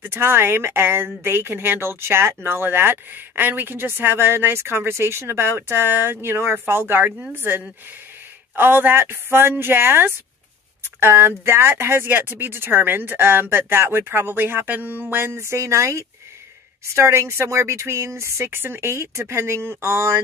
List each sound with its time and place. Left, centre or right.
0.0 s a woman's voice: right